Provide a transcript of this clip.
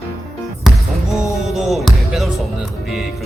농구도 이제 빼놓을 수 없는 우리.